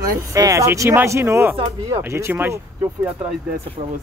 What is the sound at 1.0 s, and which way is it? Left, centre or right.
Speech, right.